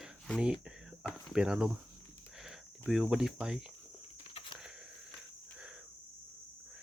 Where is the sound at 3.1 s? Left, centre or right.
Centre.